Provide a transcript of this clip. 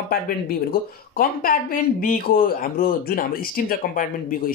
Compartment B भनेको compartment बीको हाम्रो जुन हाम्रो स्टिम छ, कम्पार्टमेन्ट बीको।